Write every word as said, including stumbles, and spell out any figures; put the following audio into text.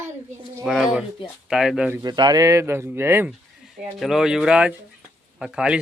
બરાબર, તારે દસ રૂપિયા, તારે દસ રૂપિયા એમ. ચલો યુવરાજ, આ ખાલી.